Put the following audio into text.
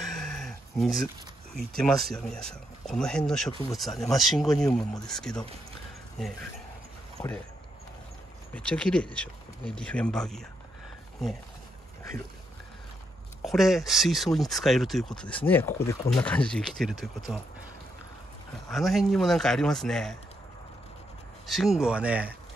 水浮いてますよ、皆さん。この辺の植物はね、まあシンゴニウムもですけど、ね、これ、めっちゃ綺麗でしょ。ね、ディフェンバギア。ね、フィル。これ、水槽に使えるということですね。ここでこんな感じで生きてるということは。あの辺にもなんかありますね。シンゴはね、